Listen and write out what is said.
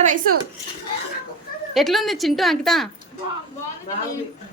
Rice ఎట్లుంది చింటూ, అంకిత?